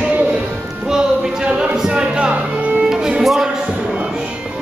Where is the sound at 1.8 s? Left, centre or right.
Centre.